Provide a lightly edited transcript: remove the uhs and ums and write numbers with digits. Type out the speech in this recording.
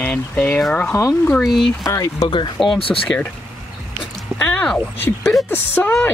And they are hungry. All right, booger. Oh, I'm so scared. Ow! She bit at the side.